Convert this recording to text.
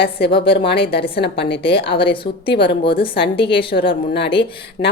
சிவபெருமானை தரிசனம் பண்ணிட்டு அவரை சுற்றி வரும்போது சண்டிகேஸ்வரர் முன்னாடி.